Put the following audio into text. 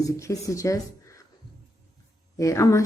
Keseceğiz. Ama